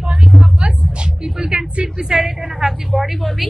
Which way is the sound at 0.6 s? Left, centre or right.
Right.